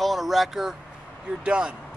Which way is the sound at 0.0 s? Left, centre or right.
Centre.